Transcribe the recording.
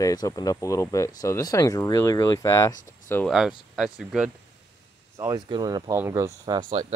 It's opened up a little bit. So this thing's really, really fast. So that's good. It's always good when a palm grows fast like